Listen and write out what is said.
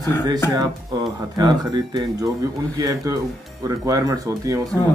देश से आप हथियार खरीदते हैं, जो भी उनकी एक तो रिक्वायरमेंट्स होती हैं उसके।